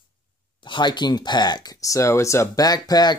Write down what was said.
hiking pack. So it's a backpack.